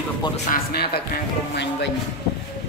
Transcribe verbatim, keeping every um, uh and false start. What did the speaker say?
ពុទ្ធសាសនាទៅខាងព្រហ្មញ្ញវិញ។